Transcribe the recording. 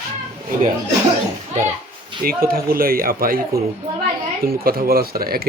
দাঁড়াও, এই কথাগুলাই আপা ই করুক, তুমি কথা বলা ছাড়া।